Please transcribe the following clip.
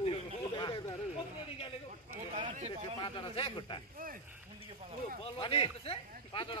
पाँचवटा छ खुट्टा। अनि पाँचवटा।